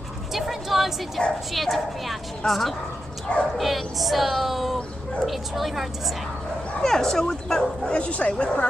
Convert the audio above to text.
Different dogs had different, she had different reactions too. And so it's really hard to say. Yeah, so but as you say, with proper